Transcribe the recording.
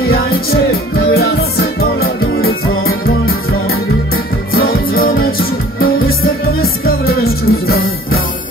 Jajcie, góra pola góry, dzwon, dzwon, dzwon, dzwon, dzwoneczku, mój sterkowy skowroneczku, dzwon.